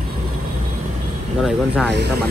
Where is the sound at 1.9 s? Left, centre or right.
Right.